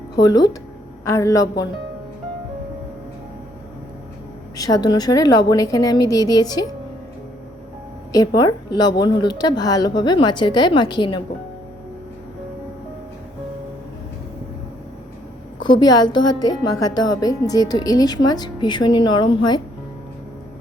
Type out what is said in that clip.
হলুদ আর লবণ। স্বাদ অনুসারে লবণ এখানে আমি দিয়ে দিয়েছি। এরপর লবণ হলুদটা ভালোভাবে মাছের গায়ে মাখিয়ে নেব। খুবই আলতো হাতে মাখাতে হবে, যেহেতু ইলিশ মাছ ভীষণই নরম হয়।